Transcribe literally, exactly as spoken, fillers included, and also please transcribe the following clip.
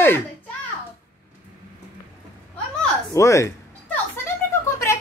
Tchau. Oi, moço. Oi. Então, você lembra que eu comprei